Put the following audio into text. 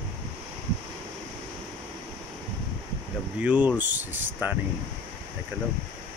The views is stunning. Take a look.